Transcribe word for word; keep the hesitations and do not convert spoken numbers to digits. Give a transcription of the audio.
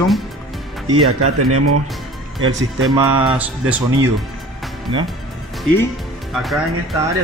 Y acá tenemos el sistema de sonido, ¿no? Y acá en esta área.